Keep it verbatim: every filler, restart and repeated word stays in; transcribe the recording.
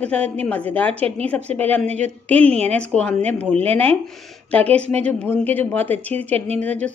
के साथ इतनी मज़ेदार चटनी। सबसे पहले हमने जो तिल लिए ना, इसको हमने भून लेना है, ताकि इसमें जो भून के जो बहुत अच्छी सी चटनी में जो।